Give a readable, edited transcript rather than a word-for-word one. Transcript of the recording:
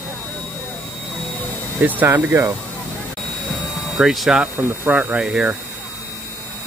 It's time to go. Great shot from the front right here.